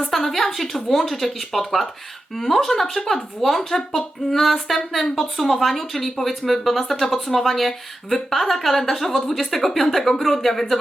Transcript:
Zastanawiałam się, czy włączyć jakiś podkład. Może na przykład włączę na następnym podsumowaniu, czyli powiedzmy, bo następne podsumowanie wypada kalendarzowo 25 grudnia, więc